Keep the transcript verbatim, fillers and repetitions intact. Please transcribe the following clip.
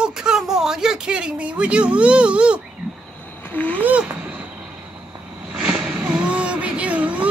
Oh, come on, you're kidding me. Would you? Ooh, ooh, ooh, ooh, you?